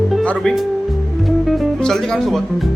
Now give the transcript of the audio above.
हा रुबी, तू चलते का सोबत?